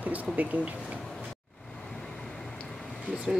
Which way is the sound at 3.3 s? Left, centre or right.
Centre.